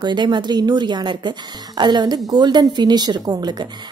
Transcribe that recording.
இதே மாதிரி இன்னொரு யானை இருக்குது, அதில் வந்து கோல்டன் ஃபினிஷ் இருக்கும் உங்களுக்கு.